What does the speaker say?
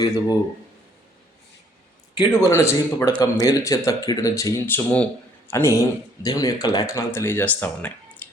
కీడు వలన జయింపబడక మేలు చేత కీడును జయించుము అని దేవుని యొక్క లేఖనాలు తెలియజేస్తూ ఉన్నాయి.